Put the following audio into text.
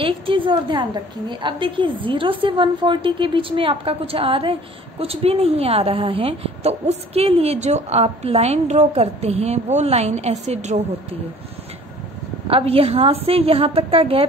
एक चीज़ और ध्यान रखेंगे, अब देखिए 0 से 140 के बीच में आपका कुछ आ रहा है, कुछ भी नहीं आ रहा है, तो उसके लिए जो आप लाइन ड्रॉ करते हैं वो लाइन ऐसे ड्रॉ होती है। अब यहाँ से यहाँ तक का गैप।